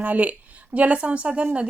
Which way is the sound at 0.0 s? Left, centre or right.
Right.